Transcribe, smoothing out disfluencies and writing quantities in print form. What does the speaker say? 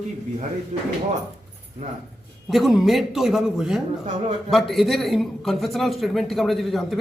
কি বিহারে তৈরি হওয়া না? দেখুন, মেড তো ওইভাবে বোঝা যায় না, বাট এদের কনফেশনাল স্টেটমেন্ট থেকে আমরা যেটা জানতে।